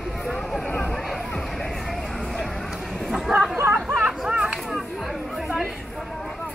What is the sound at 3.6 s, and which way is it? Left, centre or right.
Chatter, right.